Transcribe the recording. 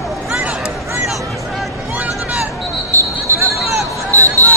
Cradle! Cradle! Boy on the mat!